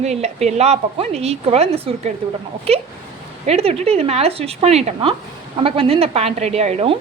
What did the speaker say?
இல்லை. இப்போ எல்லா பக்கம் இந்த ஈக்குவலாக இந்த சுருக்கு எடுத்து விடணும். ஓகே, எடுத்து விட்டுட்டு இது மேலே ஸ்டிச் பண்ணிட்டோம்னா நமக்கு வந்து இந்த பேண்ட் ரெடி ஆகிடும்.